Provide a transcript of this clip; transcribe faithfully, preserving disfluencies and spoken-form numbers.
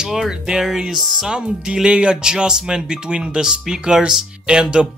Sure, there is some delay adjustment between the speakers and the